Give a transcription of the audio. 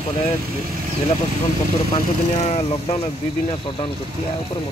ପରେ ଜିଲ୍ଲା ପ୍ରଶାସନ ପକ୍ଷରୁ 5 ଦିନିଆ ଲକଡାଉନ୍, 2 ଦିନିଆ ସଟ୍ଡାଉନ୍ କରିଛି, ଏହା ଉପରେ।